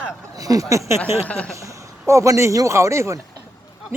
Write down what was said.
โอ้เพิ่นนี่หิวเขาวดิเพิ่น